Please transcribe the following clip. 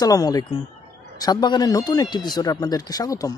আসসালামু আলাইকুম। ছাদ বাগানের নতুন একটি এপিসোড আপনাদেরকে স্বাগতম।